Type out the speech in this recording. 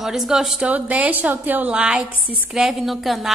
Amores, gostou? Deixa o teu like, se inscreve no canal.